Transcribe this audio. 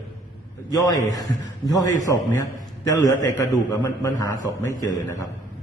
ย่อยศพเนี้ยจะเหลือแต่กระดูกอะมันหาศพไม่เจอนะครับ